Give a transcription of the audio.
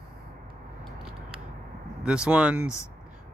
This one's